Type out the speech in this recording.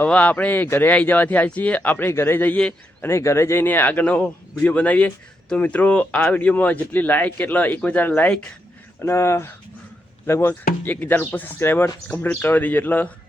હવે આપણે ઘરે આવી જવાથી આવી છીએ. આપણે ઘરે જઈએ અને ઘરે જઈને આગળનો વિડીયો બનાવીએ. તો મિત્રો, આ વિડીયોમાં જેટલી લાઇક એટલે 1000 લાઇક અને લગભગ 1000 ઉપર સબસ્ક્રાઈબર કમ્પ્લીટ કરવા દેજો એટલે.